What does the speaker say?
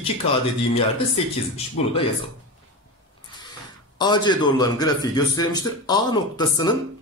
2K dediğim yerde 8'miş. Bunu da yazalım. AC doğruların grafiği gösterilmiştir. A noktasının